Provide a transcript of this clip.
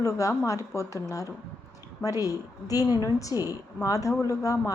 మారిపోతున్నారు. మరి దీని నుంచి మాధవులుగా.